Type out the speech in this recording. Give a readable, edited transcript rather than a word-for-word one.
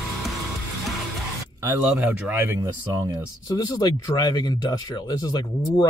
I love how driving this song is. So this is like driving industrial. This is like right.